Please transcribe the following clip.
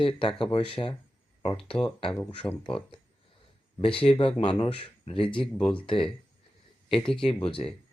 টাকা পয়সা, অর্থ এবং সম্পদ। বেশিরভাগ মানুষ রিজিক বলতে এটিকেই বোঝে।